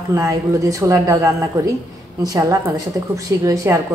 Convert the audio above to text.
না এগুলো দিয়ে ছোলার ডাল রান্না করি। ইনশাআল্লাহ আপনাদের সাথে খুব শীঘ্রই শেয়ার করব।